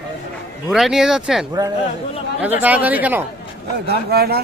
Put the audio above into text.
ঘুরাই নিয়ে যাচ্ছেন? এত তাড়াতাড়ি কেন? দাম কয় না।